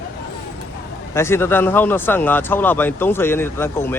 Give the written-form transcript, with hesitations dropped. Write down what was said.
လိုင်စင်သက်တမ်း2025 6လပိုင်း30ရက်နေ့သက်တမ်းကုန်မယ်။